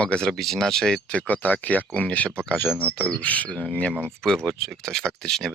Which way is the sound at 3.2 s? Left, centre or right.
Left.